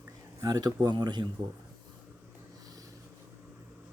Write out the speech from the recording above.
Narito po ang orasyon ko.